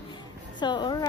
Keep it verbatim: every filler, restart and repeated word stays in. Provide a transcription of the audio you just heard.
So, alright.